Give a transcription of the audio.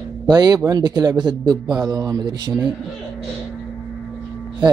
طيب وعندك لعبة الدب هذا والله ما أدري شنو.